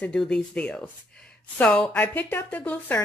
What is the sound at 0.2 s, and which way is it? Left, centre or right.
Speech, centre.